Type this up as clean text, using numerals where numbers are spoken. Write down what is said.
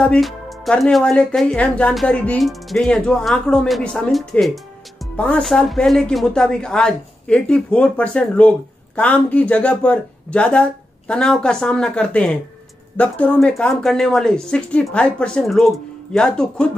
मुताबिक करने वाले कई अहम जानकारी दी गई है जो आंकड़ों में भी शामिल थे। 5 साल पहले के मुताबिक आज 84% लोग काम की जगह पर ज्यादा तनाव का सामना करते हैं। दफ्तरों में काम करने वाले 65% लोग या तो खुद।